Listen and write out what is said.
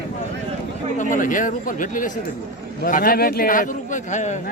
मला ह्या रुपयात भेटलेले असेल कधी? नाही भेटले. 1000 रुपये खाय.